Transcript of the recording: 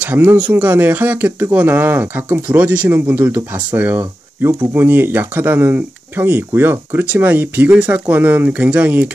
잡는 순간에 하얗게 뜨거나 가끔 부러지시는 분들도 봤어요. 이 부분이 약하다는 평이 있고요. 그렇지만 이 비글사 거는 굉장히